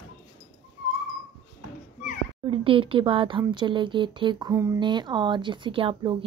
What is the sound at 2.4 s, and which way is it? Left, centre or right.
Speech, right.